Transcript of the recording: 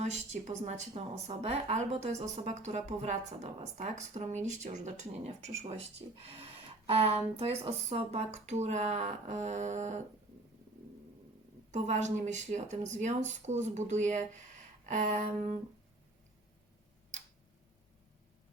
Poznacie tą osobę, albo to jest osoba, która powraca do Was, tak? Z którą mieliście już do czynienia w przeszłości. To jest osoba, która poważnie myśli o tym związku, zbuduje.